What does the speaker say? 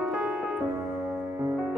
(no speech)